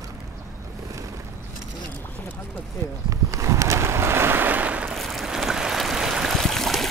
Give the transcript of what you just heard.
ほら、もう口がパクパクしてよ。